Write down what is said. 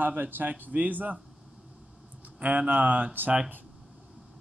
Have a Czech visa and a Czech.